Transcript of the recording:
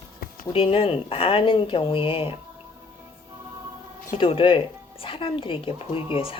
우리는 많은 경우에 기도를 사람들에게 보이기 위해서.